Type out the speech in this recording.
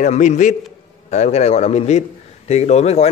Là Minvit. Đấy, cái này gọi là Minvit. Thì đối với gói.